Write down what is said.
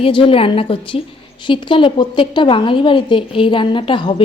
দিয়ে ঝোল রান্না করছি। শীতকালে প্রত্যেকটা বাঙালি বাড়িতে এই রান্নাটা হবে।